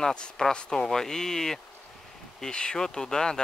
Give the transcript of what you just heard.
15 простого. И еще туда.